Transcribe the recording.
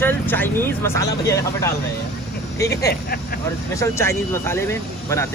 Chinese मसाला भैया यहाँ पे डाल रहे हैं, ठीक है, और स्पेशल चाइनीज मसाले में बनाते।